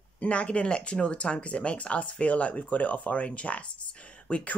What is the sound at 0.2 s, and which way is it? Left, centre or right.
Speech, left.